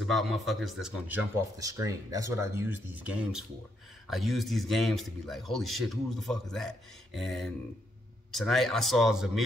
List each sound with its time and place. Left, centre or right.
0.0 s a man's voice: centre